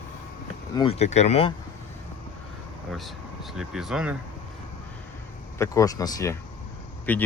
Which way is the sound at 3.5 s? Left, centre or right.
Centre.